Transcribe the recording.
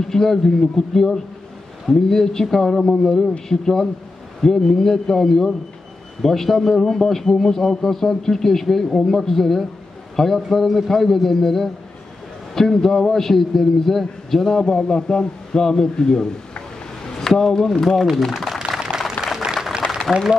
Türkçüler Günü'nü kutluyor. Milliyetçi kahramanları şükran ve minnetle anıyor. Başta merhum başbuğumuz Alparslan Türkeş Bey olmak üzere hayatlarını kaybedenlere, tüm dava şehitlerimize Cenab-ı Allah'tan rahmet diliyorum. Sağ olun, var olun. Allah